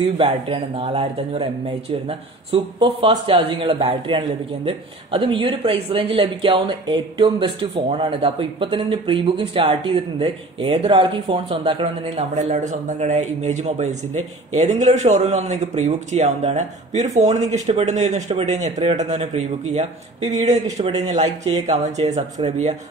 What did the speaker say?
ബാറ്ററിയാണ്. 4500 mAh വരുന്ന super fast charging ഉള്ള ബാറ്ററിയാണ് ലഭിക്കുന്നത്. അതും ഈ ഒരു പ്രൈസ് റേഞ്ചിൽ ലഭിക്കാവുന്ന ഏറ്റവും ബെസ്റ്റ് ഫോണാണിത്. അപ്പോൾ ഇപ്പൊ തന്നെ ഇതിന് pre booking start ചെയ്തിട്ടുണ്ട്. ഏതൊരാൾക്ക് ഈ ഫോൺ സ്വന്തമാക്കണമെന്നുണ്ടെങ്കിൽ നമ്മുടെ എല്ലാവരുടെ സ്വന്തം കട ഇമേജ് മൊബൈൽസിന്റെ ഏതെങ്കിലും ഒരു ഷോറൂമിൽ വന്ന് നിങ്ങൾക്ക് പ്രീ ബുക്ക് ചെയ്യാവുന്നതാണ്. അപ്പോൾ ഈ ഒരു ഫോൺ നിങ്ങൾക്ക് ഇഷ്ടപ്പെടുന്നു, ഇഷ്ടപ്പെട്ട് കഴിഞ്ഞാൽ എത്ര പെട്ടെന്ന് തന്നെ പ്രീ ബുക്ക് ചെയ്യുക. ഈ വീഡിയോ നിങ്ങൾക്ക് ഇഷ്ടപ്പെട്ട് കഴിഞ്ഞാൽ ലൈക്ക് ചെയ്യുക, കമന്റ് ചെയ്യുക, സബ്സ്ക്രൈബ് ചെയ്യുക.